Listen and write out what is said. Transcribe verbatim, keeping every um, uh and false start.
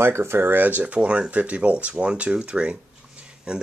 Microfarads at four hundred fifty volts. One, two, three. And